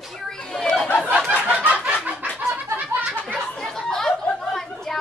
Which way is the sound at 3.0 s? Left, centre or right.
Right.